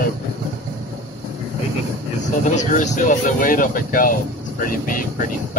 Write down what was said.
So those gorillas, the weight of a cow. It's pretty big, pretty fat.